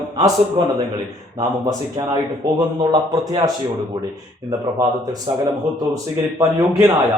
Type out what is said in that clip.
ആ സ്വർഗോന്നതങ്ങളിൽ നാം വസിക്കാനായിട്ട് പോകുന്നുള്ള പ്രത്യാശയോടുകൂടി ഇന്ന് പ്രഭാതത്തിൽ സകല മഹത്വവും സ്വീകരിപ്പാൻ യോഗ്യനായ.